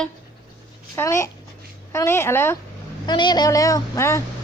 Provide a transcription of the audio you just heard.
ข้างนี้ ข้างนี้เอาเร็วข้างนี้เร็วเร็วมา